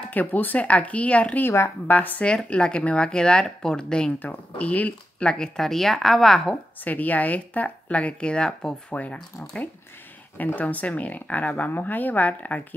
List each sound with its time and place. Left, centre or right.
0.1 s speech: left
2.2 s speech: centre
4.2 s speech: left
5.2 s speech: centre
6.8 s speech: left